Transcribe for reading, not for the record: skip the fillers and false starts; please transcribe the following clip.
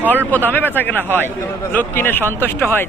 অল্প দামে বেচা কেনা হয়, লোক কিনে সন্তুষ্ট হয়।